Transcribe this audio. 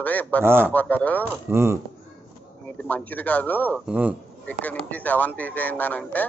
ఇబ్బంది పడిపోతారు, ఇది మంచిది కాదు, ఇక్కడ నుంచి శవం తీసేయండి అని అంటే.